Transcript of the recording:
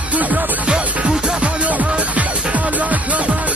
Put up on your hand. I like a man.